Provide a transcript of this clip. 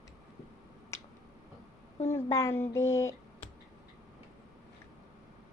Bunu ben bir.